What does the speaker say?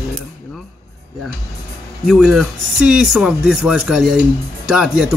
You know, yeah. You will see some of this voice coil here in that yet to.